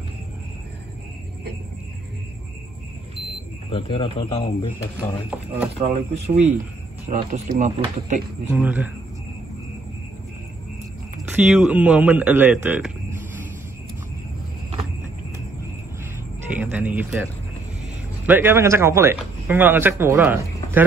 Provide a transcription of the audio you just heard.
Berarti ora tau ngombe kolesterol. Kolesterol iku suwi 150 detik. Ngono. Few moment later. Sing ngenteni iki biar. Lek kayak ngecek apa, Lek? Kowe malah ngecek apa ora?